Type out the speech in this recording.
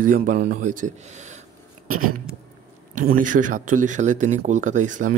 Museum বানানো হয়েছে। 1947 সালে তিনি কলকাতা ইসলামী।